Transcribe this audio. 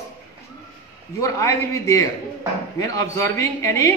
Your eye will be there when observing any.